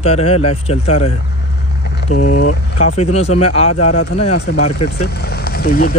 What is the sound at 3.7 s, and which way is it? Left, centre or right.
Speech, left.